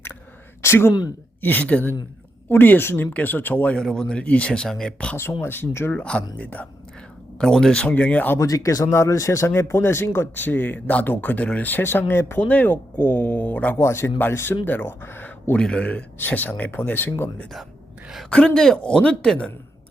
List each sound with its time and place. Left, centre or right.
0.6 s speech: left
1.4 s speech: left
3.8 s speech: centre
5.4 s speech: left
7.3 s speech: centre
8.4 s speech: left; by 13.7 s centre
13.7 s speech: left
15.5 s speech: centre